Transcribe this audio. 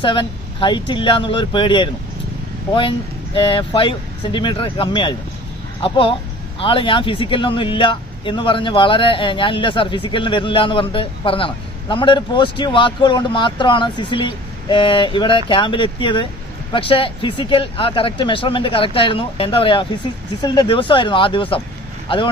7 height ഇല്ല എന്നുള്ളൊരു പേടിയായിരുന്നു. 0.5 സെന്റിമീറ്റർ കമ്മിയായിരുന്നു. അപ്പോൾ ആള് ഞാൻ ഫിസിക്കലിനൊന്നും ഇല്ല എന്ന് പറഞ്ഞ് വളരെ ഞാനില്ല സാർ ഫിസിക്കലിന് വരുന്നില്ല എന്ന് പറഞ്ഞിട്ട് പറഞ്ഞാണ്. നമ്മുടെ ഒരു പോസിറ്റീവ് വാക്കുകൾ കൊണ്ട് മാത്രമാണ് സിസിലി ഇവിടെ ക്യാമ്പിലെത്തിയത്. പക്ഷേ ഫിസിക്കൽ ആ correct measurement correct ആയിരുന്നു. എന്താ പറയുക, സിസിലിന്റെ ദിവസമായിരുന്നു ആ ദിവസം. അതുകൊണ്ട്.